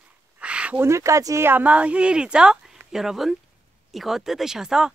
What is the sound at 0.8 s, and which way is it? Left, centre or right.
Speech, right.